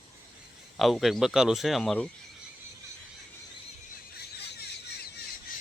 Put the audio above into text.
આવું કંઈક બકાલું છે અમારું.